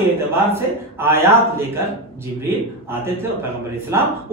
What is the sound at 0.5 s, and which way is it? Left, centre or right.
Speech, centre.